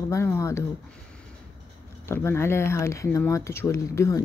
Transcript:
وهذا هو. طبعا على هاي الحنة مالتك والدهن.